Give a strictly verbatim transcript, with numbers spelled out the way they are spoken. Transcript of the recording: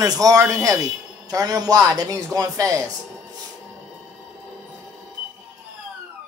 Hard and heavy. Turning them wide. That means going fast.